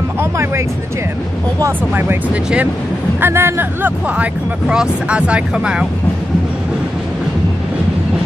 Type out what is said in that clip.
I'm on my way to the gym, or was on my way to the gym, and then look what I come across as I come out.